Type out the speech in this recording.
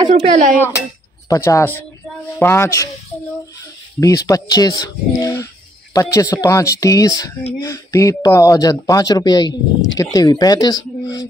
50 रुपया लाए थे। 50, 5, 20, 25, 25, 5, 30, 30 और जब 5 रुपया ही कितने भी 35।